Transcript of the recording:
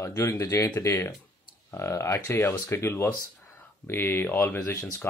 During the Jayanthi day, actually our schedule was we all musicians